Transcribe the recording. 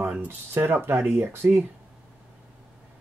On setup.exe.